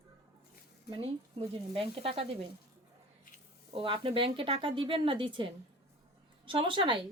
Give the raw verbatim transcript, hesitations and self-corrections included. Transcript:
মানে বুঝিনি, ব্যাংকে টাকা দিবেন? ও, আপনি ব্যাংকে টাকা দিবেন না দিচ্ছেন? সমস্যা নাই।